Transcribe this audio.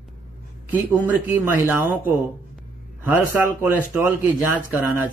की उम्र की महिलाओं को हर साल कोलेस्ट्रॉल की जांच कराना।